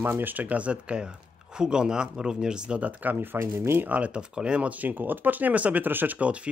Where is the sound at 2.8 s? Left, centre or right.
Right.